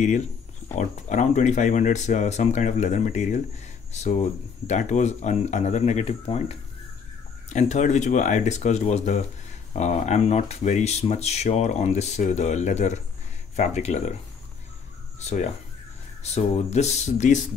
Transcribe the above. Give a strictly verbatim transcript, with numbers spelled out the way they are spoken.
Or around twenty-five hundred, uh, some kind of leather material. So that was an, another negative point. And third, which I discussed, was the uh, I'm not very much sure on this, uh, the leather, fabric leather. So yeah, so this these.